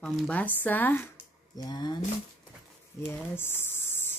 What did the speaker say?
Pambasa. Yan. Yes.